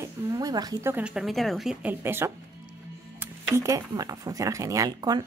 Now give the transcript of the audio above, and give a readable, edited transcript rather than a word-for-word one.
Muy bajito que nos permite reducir el peso y que, bueno, funciona genial con